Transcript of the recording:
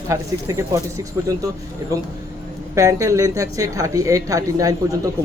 36 থেকে 46 পর্যন্ত এবং প্যান্টের লেন্থ থাকছে 38, 39 পর্যন্ত।